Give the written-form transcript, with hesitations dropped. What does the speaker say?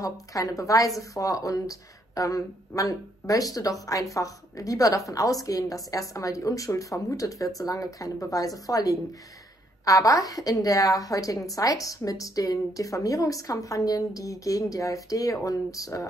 Keine Beweise vor und man möchte doch einfach lieber davon ausgehen, dass erst einmal die Unschuld vermutet wird, solange keine Beweise vorliegen. Aber in der heutigen Zeit mit den Diffamierungskampagnen, die gegen die AfD und